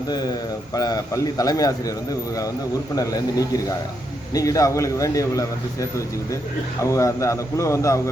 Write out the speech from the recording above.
பள்ளி தலைமை ஆசிரியர் வந்து இவங்க வந்து உறுப்பினர்லேருந்து நீக்கியிருக்காங்க. நீக்கிட்டு அவங்களுக்கு வேண்டியவங்களை வந்து சேர்த்து வச்சுக்கிட்டு அவங்க அந்த அந்த குழுவை வந்து அவங்க.